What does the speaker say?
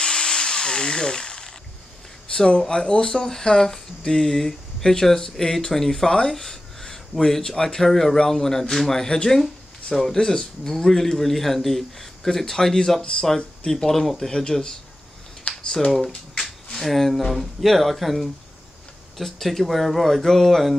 There you go. So I also have the HSA25, which I carry around when I do my hedging. So this is really, really handy because it tidies up the bottom of the hedges. So, and yeah, I can just take it wherever I go and